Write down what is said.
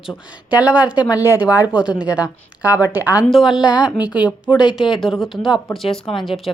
తెల్లవారితే మళ్ళీ అది వాడిపోతుంది కదా. కాబట్టి అందువల్ల మీకు ఎప్పుడైతే దొరుకుతుందో అప్పుడు చేసుకోమని చెప్పి.